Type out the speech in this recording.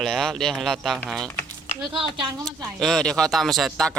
แล้ว เดี๋ยวให้เราตักให้ หรือเขาเอาจานเขามาใส่ เออ เดี๋ยวเขาตามมาใส่ ตัก